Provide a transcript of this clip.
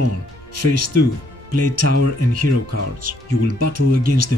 Phase 2. Play tower and hero cards. You will battle against the